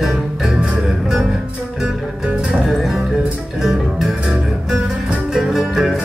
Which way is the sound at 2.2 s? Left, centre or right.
Centre.